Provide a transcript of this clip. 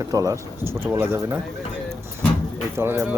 Trawler, ছোট বলা যাবে না। এই ট্রলারে আমরা।